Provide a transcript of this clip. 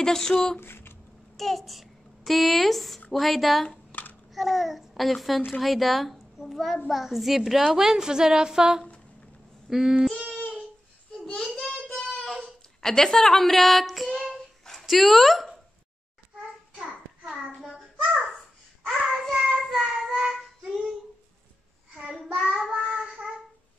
هيدا شو؟ تيس. تيس. وهيدا؟ Elephant. وهيدا؟ بابا. Zebra. وين في زرافة؟ قد إيه صار عمرك؟ 2.